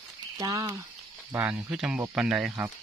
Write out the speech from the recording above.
จ้า บานนี่คือจั่งบ่ปานใดครับ